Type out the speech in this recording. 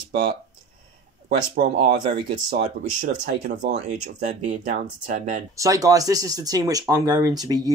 But West Brom are a very good side, but we should have taken advantage of them being down to 10 men. So guys, this is the team which I'm going to be